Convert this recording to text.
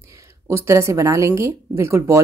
उस तरह से बना लेंगे, बिल्कुल बॉल।